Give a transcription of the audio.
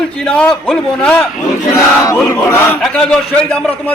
ভুলছি না, ভুলবো না, ভুলছি না, ভুলবো না। একাদশ শহীদ আমরা তোমার।